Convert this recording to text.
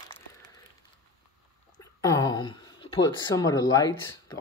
Put some of the lights, the